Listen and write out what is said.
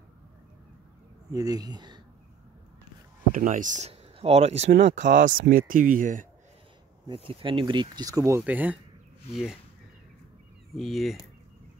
ये देखिए, what nice. और इसमें ना खास मेथी भी है, मेथी फेनुग्रीक जिसको बोलते हैं, ये।